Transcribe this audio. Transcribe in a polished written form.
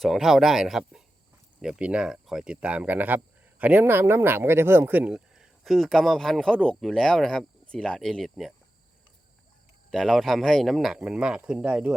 2 เท่าได้นะครับ เดี๋ยวปีหน้าคอยติดตามกันนะครับ คราวนี้น้ำหนักมันก็จะเพิ่มขึ้น คือกรรมพันธุ์เขาดกอยู่แล้วนะครับศิลาดเอลิทเนี่ย แต่เราทำให้น้ำหนักมันมากขึ้นได้ด้วย